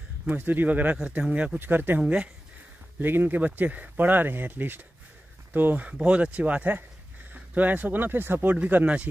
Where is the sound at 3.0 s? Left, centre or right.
Right.